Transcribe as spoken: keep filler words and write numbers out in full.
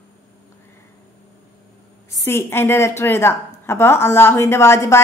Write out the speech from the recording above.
C, അതിന്റെ letter എഴുതാം. അപ്പോൾ അള്ളാഹുവിന്റെ വാജിബായ.